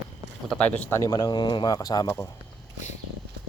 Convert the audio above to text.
Punta tayo doon sa taniman ng mga kasama ko.